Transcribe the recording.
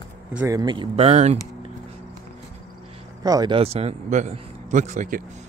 Looks like it make you burn. Probably doesn't, but looks like it.